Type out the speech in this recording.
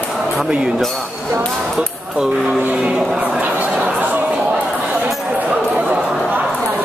係咪完咗啦？